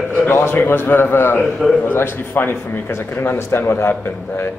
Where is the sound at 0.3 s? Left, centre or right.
Left.